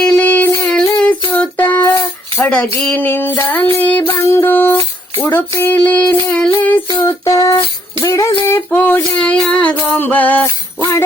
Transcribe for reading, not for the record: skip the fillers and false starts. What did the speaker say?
ನೆಲೆಸುತ್ತ, ಹಡಗಿನಿಂದಲೇ ಬಂದು ಉಡುಪಿಲಿ ನೆಲೆಸುತ್ತ, ಬಿಡದೆ ಪೂಜೆಯ ಗೊಂಬ.